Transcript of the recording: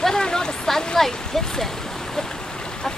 Whether or not the sunlight hits it.